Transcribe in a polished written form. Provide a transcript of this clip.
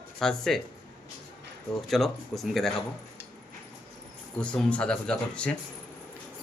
সাজছে। তো চলো কুসুমকে দেখাবো। কুসুম সাজাখোজা করছে।